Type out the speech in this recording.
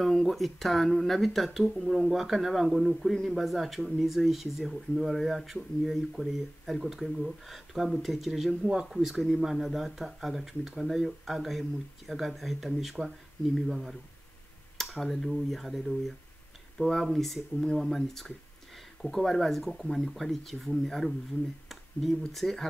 53 umurongo wa 4 avuga ngo: "Ni ukuri intimba zacu nizo yishyizeho, imibabaro yacu niyo yikoreye, ariko twebweho twamutekereje nk'uwakubiswe n'Imana Data, agacumitwa nayo, agahetamishwa n'imibabaro." Haleluya, haleluya. Bo bamwise umwe wamanitswe kuko bari bazi ko kumanikwa ari ikivume, ari ubuvume. Ndibutse.